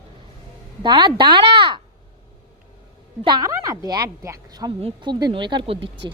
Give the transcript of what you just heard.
দাঁড়া দাঁড়া দাঁড়া না, দেখ দেখ সব মুখ ফুক দিয়ে নড়েকার করে দিচ্ছে।